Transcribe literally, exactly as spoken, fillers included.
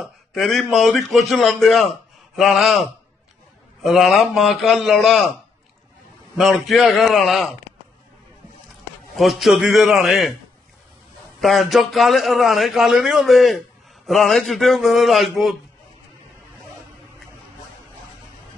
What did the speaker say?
तेरी मां दी कुछ लांदे आ। राणा राणा मां का लौड़ा, मैं हुण केह् आखां राणा कुछ चोदी दे राणे भैन चो काले राणे काले नहीं होंदे, राणे चिट्टे होंदे ने राजपूत।